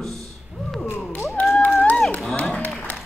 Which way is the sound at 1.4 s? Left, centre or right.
Left.